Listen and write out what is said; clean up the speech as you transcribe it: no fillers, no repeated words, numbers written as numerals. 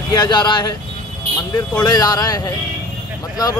किया जा रहा है, मंदिर तोड़े जा रहे हैं। मतलब।